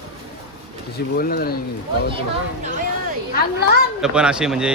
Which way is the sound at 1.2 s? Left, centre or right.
Left.